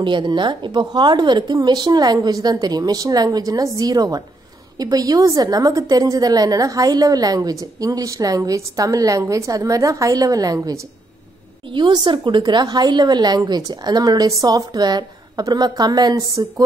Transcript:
முடியாதுன்னா, இப்போ ஹார்ட்வேருக்கு machine language தான் தெரியும். மெஷின் லாங்குவேஜ்னா 0 1. இப்போ யூசர் நமக்கு தெரிஞ்சதெல்லாம் என்னன்னா high level language, English language, Tamil language, அது மாதிரி தான் high level language. User கொடுக்குற high level language நம்மளுடைய சாஃப்ட்வேர், அப்புறமா கமெண்ட்ஸ்,